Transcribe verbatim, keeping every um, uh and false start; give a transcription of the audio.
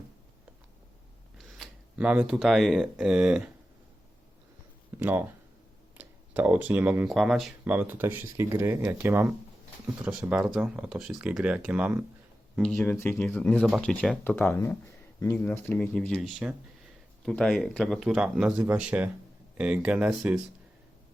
Mamy tutaj, yy, no, te oczy nie mogą kłamać. Mamy tutaj wszystkie gry, jakie mam. Proszę bardzo, oto wszystkie gry, jakie mam. Nigdzie więcej ich nie, nie zobaczycie, totalnie. Nigdy na streamie ich nie widzieliście. Tutaj klawiatura nazywa się y, Genesis.